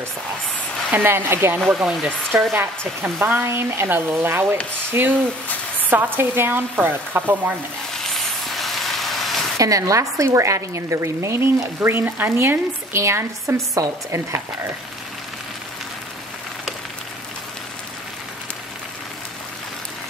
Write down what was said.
Sauce. And then again, we're going to stir that to combine and allow it to saute down for a couple more minutes. And then lastly, we're adding in the remaining green onions and some salt and pepper.